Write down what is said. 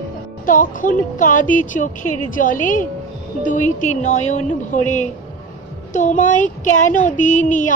তখন কাঁদি চোখের জলে দুইটি নয়ন ভরে, তোমায় কেন দিইনি।